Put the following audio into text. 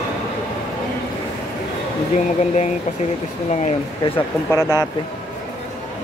Medyo maganda yung facilities nila ngayon kaysa kumpara dati.